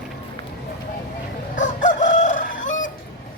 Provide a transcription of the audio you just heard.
(no speech)